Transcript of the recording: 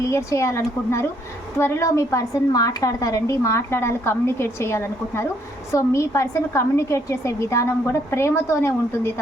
Clear చేయాలనుకుంటున్నారు. త్వరలో మీ person మాట్లాడతారండి, మాట్లాడాలి, కమ్యూనికేట్ చేయాలనుకుంటున్నారు. సో మీ పర్సన్ కమ్యూనికేట్ చేసే విధానం కూడా ప్రేమతోనే ఉంటుంది.